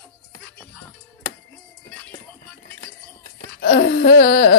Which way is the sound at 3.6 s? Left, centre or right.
Left.